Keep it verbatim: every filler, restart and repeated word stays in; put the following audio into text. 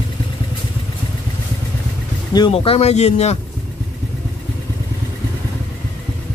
Như một cái máy zin nha.